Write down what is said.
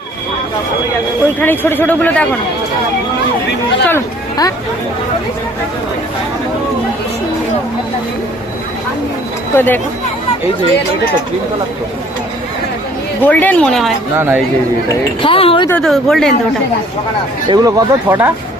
ওইখানে ছোট ছোটগুলো দেখো না, চলো। হ্যাঁ, তো দেখো। এই যে এটা তো ক্রিম কালার তো। গোল্ডেন মনে হয়। না না, এই যে এটা। হ্যাঁ, ওই তো গোল্ডেন তো ওটা। এগুলো কত? ছটা?